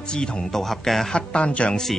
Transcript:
志同道合嘅黑丹將士。